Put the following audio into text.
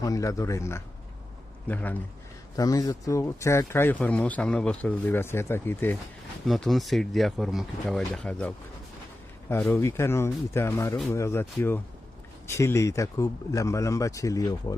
এখন ইলা ধরের না, দেখরানি। তো আমি যত ট্রাই করমু, সামনের বছর যদি বাঁচিয়া থাকি তে নতুন সিড দিয়া করমু, কিতা অয় দেখা যাউক। আর ওইখানো ইটা আমার জাতীয় চিলি, ইটা খুব লম্বা লম্বা চিলি অকল।